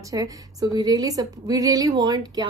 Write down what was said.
है। So we really want कि।